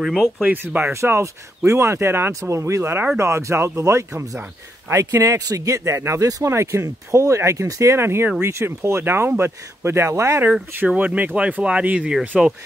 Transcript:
Remote places by ourselves, we want that on so when we let our dogs out, the light comes on. I can actually get that. Now this one I can pull it, I can stand on here and reach it and pull it down, but with that ladder, sure would make life a lot easier. So